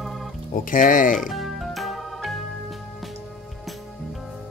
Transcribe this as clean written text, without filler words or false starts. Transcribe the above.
오케이.